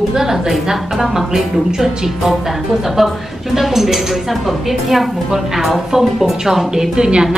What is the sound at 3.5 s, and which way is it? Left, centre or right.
A woman's voice, centre.